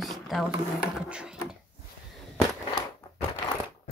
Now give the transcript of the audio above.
That was a really good trade.